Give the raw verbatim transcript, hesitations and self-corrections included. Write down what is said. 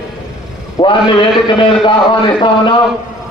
వారిని వేదిక మీదకు ఆహ్వానిస్తా ఉన్నాం.